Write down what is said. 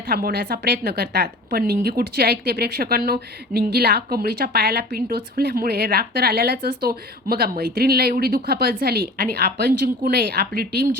थांबवण्याचा प्रयत्न करतात. पण निंगी कुठची ऐकते प्रेक्षकांनो? निंगीला कमळीच्या पायाला पिन टोचवल्यामुळे राग तर आलेलाच असतो. मग मैत्रिणीला एवढी दुखापत झाली आणि आपण जिंकू नये, आपली टीम.